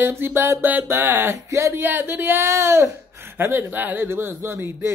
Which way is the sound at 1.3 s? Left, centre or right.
Right.